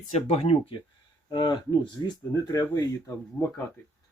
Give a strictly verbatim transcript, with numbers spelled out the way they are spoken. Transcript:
Багнюки. Е, ну, звісно, не треба її там вмакати.